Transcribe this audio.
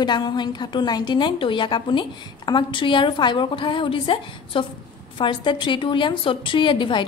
ডাঙৰ সংখ্যাটো 99। তো ইয়াক আপুনি আমাক 3 আৰু 5ৰ কথাহে সুধিছে। চ' ফাৰ্ষ্টে 3টো উলিয়াম। চ' 3ৰে ডিভাইড।